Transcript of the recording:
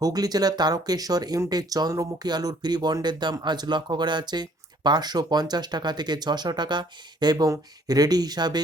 হুগলি জেলার তারকেশ্বর ইউনিটের চন্দ্রমুখী আলুর ফ্রি বন্ডের দাম আজ লক্ষ্য করা যাচ্ছে 550 টাকা থেকে 600 টাকা এবং রেডি হিসাবে।